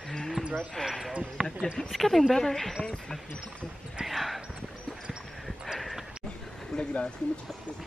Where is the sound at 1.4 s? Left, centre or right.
Right.